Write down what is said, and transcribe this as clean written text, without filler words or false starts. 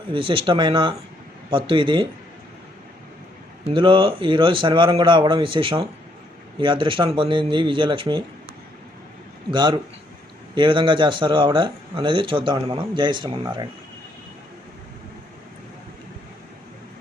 విశిష్టమైన పత్తు ఇది. ఇందులో ఈరోజు శనివారం కూడా అవ్వడం విశేషం. ఈ అదృష్టాన్ని పొందింది విజయలక్ష్మి గారు. ఏ విధంగా చేస్తారో ఆవిడ అనేది చూద్దామండి మనం. జై శ్రీమన్నారాయణ.